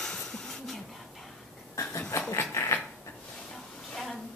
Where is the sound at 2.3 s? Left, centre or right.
Left.